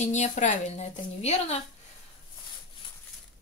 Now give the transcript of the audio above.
Неправильно, это неверно.